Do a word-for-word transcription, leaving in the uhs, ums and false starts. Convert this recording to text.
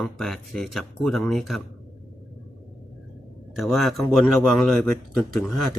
แปด สี่จับคู่ดังนี้ครับ แต่ว่าข้างบนระวังเลยไปจนถึงห้า